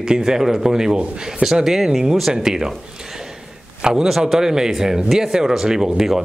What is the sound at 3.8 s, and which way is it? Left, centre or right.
Speech, centre.